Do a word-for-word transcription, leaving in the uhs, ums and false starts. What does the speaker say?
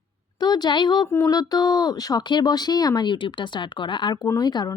তো যাই হোক, মূলত শখের বশেই আমার ইউটিউবটা স্টার্ট করা, আর কোনোই কারণ।